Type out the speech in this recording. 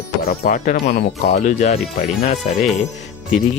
పొరపాటున మనము కాలు జారి పడినా సరే తిరిగి.